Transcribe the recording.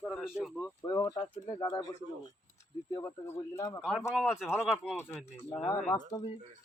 আমরা দেখবো ওইভাবে টাচ করলে গাদায় বসে দেবো। দ্বিতীয়বার তোকে বলে দিলাম। কার পাকাম আছে, ভালো কার পাকাম আছে। না, বাস্তবিক।